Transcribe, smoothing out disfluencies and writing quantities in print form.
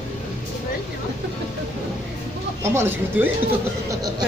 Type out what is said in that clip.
Tama na siguro ito eh.